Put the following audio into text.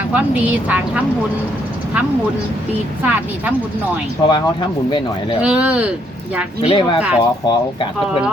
ความดีสร้างทำบุญทำบุญปีศาจนี่ทำบุญหน่อย เพราะว่าเขาทำบุญไว้หน่อยแล้ว เออ อยากมี ก็เลยว่า โอกาส ขอโอกาสกับเพิ่น